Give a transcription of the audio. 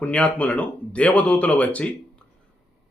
పుణ్యాత్ములను దేవదూతలు వచ్చి.